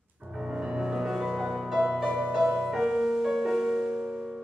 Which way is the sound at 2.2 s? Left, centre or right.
Centre.